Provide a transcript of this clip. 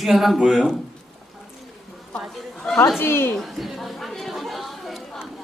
중에 하나는 뭐예요? 바지.